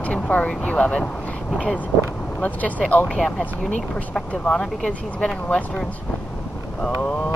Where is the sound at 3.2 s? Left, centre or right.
Centre.